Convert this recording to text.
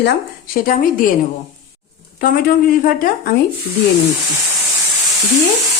সেটা আমি দিয়ে নেব। টমেটো পিউরিফায়ারটা আমি দিয়ে নিয়েছি। দিয়ে।